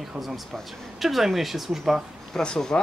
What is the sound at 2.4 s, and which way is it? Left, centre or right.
Speech, centre.